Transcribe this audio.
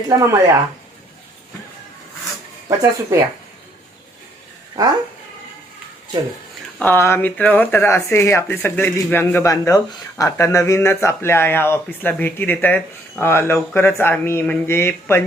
કેટલામાં મળ્યા? 50 રૂપિયા. हा, चलो. मित्र हो, तर असे हे आपले सगळे दिव्यांग बांधव आता नवीनच आपल्या ह्या ऑफिसला भेटी देत आहेत. लवकरच आम्ही म्हणजे.